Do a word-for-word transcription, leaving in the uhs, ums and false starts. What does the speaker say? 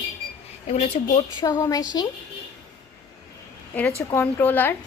এগুলো হচ্ছে বোর্ড সহ মেশিন। এটা হচ্ছে কন্ট্রোলার।